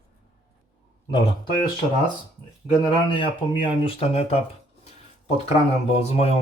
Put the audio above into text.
Dobra, to jeszcze raz. Generalnie ja pomijam już ten etap pod kranem, bo z moją